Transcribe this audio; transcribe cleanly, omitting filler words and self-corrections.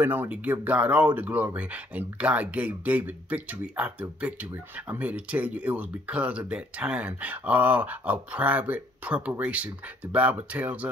Went on to give God all the glory, and God gave David victory after victory. I'm here to tell you it was because of that time of private preparation. The Bible tells us.